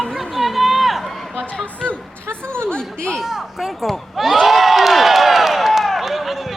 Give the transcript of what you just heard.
와, 차승원이 있대. 그러니까.